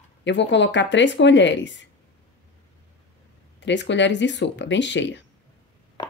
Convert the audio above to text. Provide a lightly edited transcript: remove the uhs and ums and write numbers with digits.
Eu vou colocar 3 colheres. 3 colheres de sopa, bem cheia.